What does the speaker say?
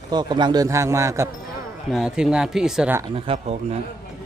ก็กำลังเดินทางมากับ นะทีมงานพี่อิสระนะครับผมนะ